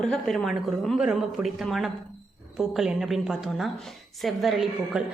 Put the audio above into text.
முருகப்பெருமானுக்கு ரொம்ப ரொம்ப பிடித்தமான பூக்கள் என்ன அப்படின்னு பார்த்தோன்னா செவ்வரளி பூக்கள்.